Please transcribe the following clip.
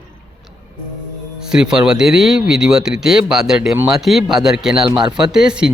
શ્રીફળ વધેરી વિધિવત રીતે ભાદર ડેમમાંથી ભાદર કેનાલ મારફતે.